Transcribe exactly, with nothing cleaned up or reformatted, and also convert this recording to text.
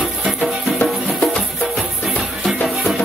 (no speech)